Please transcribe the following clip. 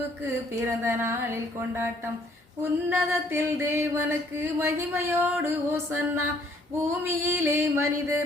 பிறந்த நாளில் கொண்டாட்டம். உன்னதத்தில் தேவனுக்கு மகிமையோடு ஓசன்னா, பூமியிலே மனிதர்.